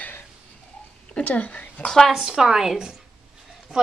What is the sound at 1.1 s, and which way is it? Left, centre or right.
Speech, left.